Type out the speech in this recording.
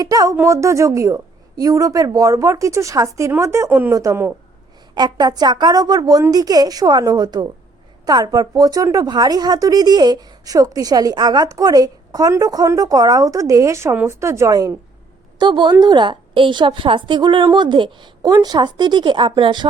এটাও মধ্যযুগীয় ইউরোপের বর্বর কিছু শাস্তির মধ্যে অন্যতম। একটা চাকার ওপর বন্দিকে শোয়ানো হতো, তারপর প্রচণ্ড ভারী হাতুড়ি দিয়ে শক্তিশালী আঘাত করে খণ্ড খণ্ড করা হতো দেহের সমস্ত জয়েন্ট। তো বন্ধুরা, এই সব শাস্তিগুলোর মধ্যে কোন শাস্তিটিকে আপনার